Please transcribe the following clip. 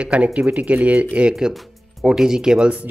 Connectivity के लिए एक OTG cables.